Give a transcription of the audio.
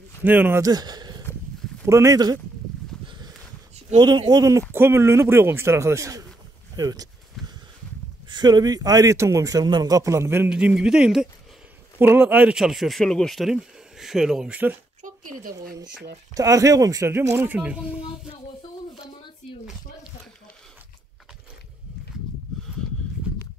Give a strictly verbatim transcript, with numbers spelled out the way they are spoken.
Ne onun adı? Bura neydi ki? Odun, odunluk kömürlüğünü buraya koymuşlar arkadaşlar. Evet. Şöyle bir ayrıyeten koymuşlar bunların kapılarını. Benim dediğim gibi değildi. Buralar ayrı çalışıyor. Şöyle göstereyim. Şöyle koymuşlar. Çok geride koymuşlar. Arkaya koymuşlar diyorum, onun için diyorum. Balkonun altına koysa olur da nasıl yığmış var ya.